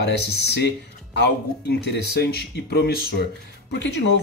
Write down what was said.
Parece ser algo interessante e promissor. Porque, de novo,